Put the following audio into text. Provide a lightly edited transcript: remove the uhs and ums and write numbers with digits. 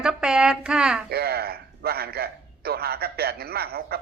กับ 8 ค่ะ เออ ว่าหันก็ตัว 5 กับ 8 นี่มา 6 กับ